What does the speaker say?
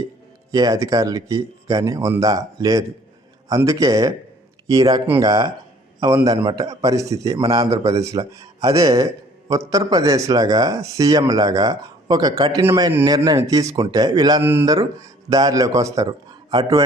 ఏ అధికారులకి కానీ ఉందా? లేదు. అందుకే ఈ రకంగా ఉందన్నమాట పరిస్థితి మన ఆంధ్రప్రదేశ్లో. అదే ఉత్తరప్రదేశ్ లాగా సీఎం లాగా ఒక కఠినమైన నిర్ణయం తీసుకుంటే వీళ్ళందరూ దారిలోకి వస్తారు. అటువంటి.